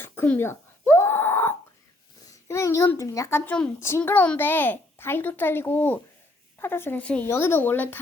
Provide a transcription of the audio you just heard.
금이야. 근데 이건 좀 약간 좀 징그러운데 다리도 잘리고 파다스레스 여기도 원래.